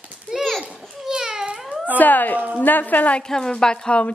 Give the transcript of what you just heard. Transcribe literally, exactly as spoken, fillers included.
So, nothing like coming back home.